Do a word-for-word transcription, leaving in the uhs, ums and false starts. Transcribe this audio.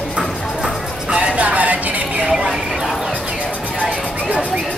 来，大来今天别。